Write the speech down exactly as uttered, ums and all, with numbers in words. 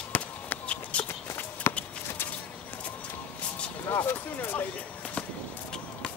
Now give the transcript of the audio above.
Enough. Sooner or later.